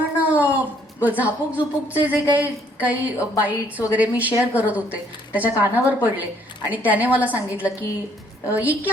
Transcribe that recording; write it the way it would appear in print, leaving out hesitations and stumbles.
पण झापूक झुपूकचे जे काही काही बाईट्स वगैरे मी शेअर करत होते, त्याच्या कानावर पडले आणि त्याने मला सांगितलं की ये क्या.